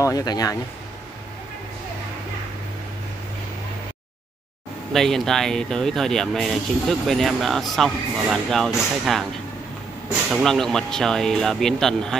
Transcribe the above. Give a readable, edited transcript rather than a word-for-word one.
Nhé cả nhà nhé. Đây hiện tại tới thời điểm này là chính thức bên em đã xong và bàn giao cho khách hàng. Hệ thống năng lượng mặt trời là biến tần.